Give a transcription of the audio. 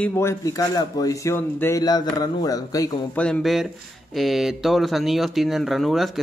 Y voy a explicar la posición de las ranuras, ok. Como pueden ver, todos los anillos tienen ranuras que